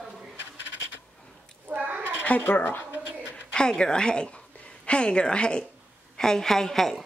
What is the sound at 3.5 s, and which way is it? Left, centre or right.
A woman's voice, centre.